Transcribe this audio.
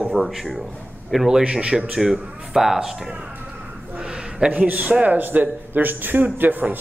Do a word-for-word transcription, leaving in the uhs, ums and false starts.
Virtue in relationship to fasting. And he says that there's two differences.